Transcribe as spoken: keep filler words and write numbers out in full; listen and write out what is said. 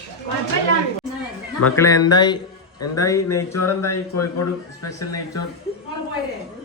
മക്കളെ, എന്തായി എന്തായി നെയ്ച്ചോറ്? എന്തായി കോഴിക്കോട് സ്പെഷ്യൽ നെയ്ച്ചോറ്?